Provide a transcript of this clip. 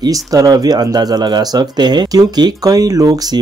इस तरह भी अंदाजा लगा सकते हैं, क्योंकि कई लोग